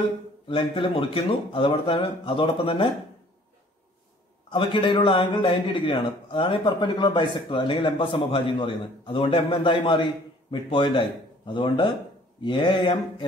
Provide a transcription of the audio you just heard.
ലെങ്ത്തിൽ മുറിക്കുന്നു. അതോടൊപ്പം തന്നെ അവയ്ക്കിടയിലുള്ള ആംഗിൾ 90 ഡിഗ്രിയാണ്. അതാണ് ഈ പെർപെൻഡിക്കുലർ ബൈസെക്ടർ അല്ലെങ്കിൽ ലംബ സമഭാജി എന്ന് പറയുന്നത്. അതുകൊണ്ട് എം എന്തായി മാറി? മിഡ് പോയിന്റ് ആയി. അതുകൊണ്ട് AML.